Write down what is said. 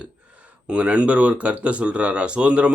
உங்கள் நண்பர் ஒரு கருத்தை சொல்கிறாரா? சுதந்திரமாக.